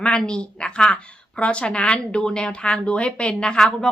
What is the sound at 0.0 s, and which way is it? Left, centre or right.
A woman's voice, centre.